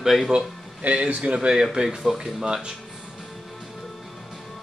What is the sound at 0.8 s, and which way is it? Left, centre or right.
Speech, right.